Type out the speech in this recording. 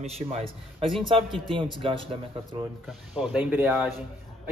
Mexer mais. Mas a gente sabe que tem o desgaste da mecatrônica, ó, da embreagem.